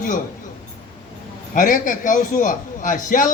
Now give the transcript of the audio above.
હરે કે કહું છું આ.